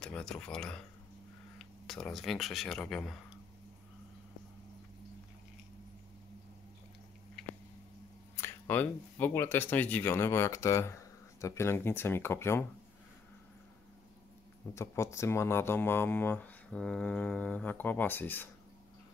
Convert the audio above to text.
Ale coraz większe się robią. No, w ogóle to jestem zdziwiony, bo jak te pielęgnice mi kopią, no to pod tym Manado mam Aquabasis.